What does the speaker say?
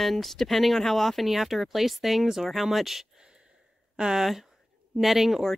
And depending on how often you have to replace things or how much netting or